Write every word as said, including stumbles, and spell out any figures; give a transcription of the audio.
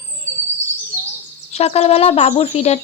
সকালবেলা বাবুর ফিডার।